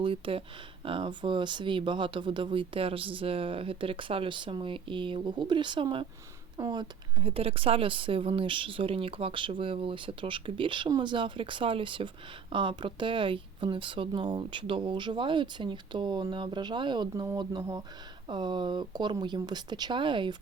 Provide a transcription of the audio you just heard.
В свій багатовидовий тер з гетерексалюсами і лугубрісами. От. Гетерексалюси, вони ж зоряні квакші, виявилися трошки більшими за африксалюсів, проте вони все одно чудово уживаються, ніхто не ображає одне одного, корму їм вистачає і, в